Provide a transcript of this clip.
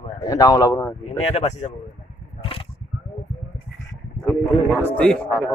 ডাঙৰ ওলাব নহয়। এনেই ইয়াতে বাচি যাব।